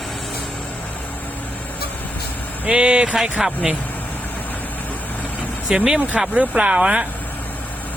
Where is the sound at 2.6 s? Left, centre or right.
Centre.